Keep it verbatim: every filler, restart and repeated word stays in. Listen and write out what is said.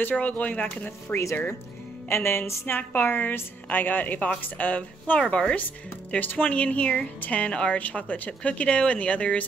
Those are all going back in the freezer. And then snack bars, I got a box of Larabars. There's twenty in here, ten are chocolate chip cookie dough, and the others